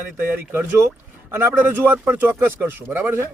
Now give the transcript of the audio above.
તૈયારી કરજો અને આપણે રજૂઆત પણ ચોક્કસ કરશું, બરાબર છે?